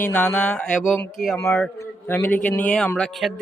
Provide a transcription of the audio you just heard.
নানা এবং কি আমার ফ্যামিলিকে নিয়ে আমরা ক্ষেত।